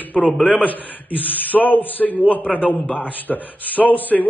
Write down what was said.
Problemas, e só o Senhor para dar um basta, só o Senhor.